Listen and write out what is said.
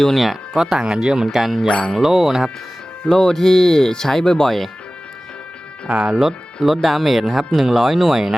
เนี่ยก็ต่างกันเยอะเหมือนกันอย่างโล่นะครับ โล่ที่ใช้บ่อยๆลด damage นะครับ100 หน่วยนะ